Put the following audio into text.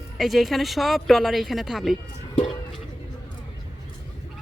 এই যে এখানে সব ট্রলার এখানে থামে।